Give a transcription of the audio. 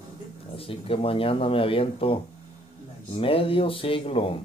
Así que mañana me aviento medio siglo.